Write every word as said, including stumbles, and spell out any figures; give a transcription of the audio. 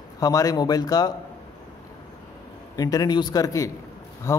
हमारे मोबाइल का internet use करके हम।